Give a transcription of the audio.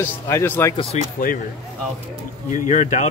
I just like the sweet flavor. Okay. You're a doubter.